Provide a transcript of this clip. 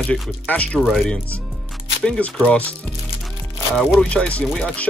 Magic with Astral Radiance. Fingers crossed. What are we chasing? We are